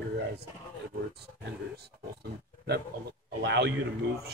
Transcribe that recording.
Guys, Edwards, Hendricks, Holston, that allow you to move